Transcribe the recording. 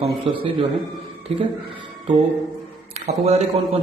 Counsellor से जो है, ठीक है। तो आपको बता दें कौन कौन।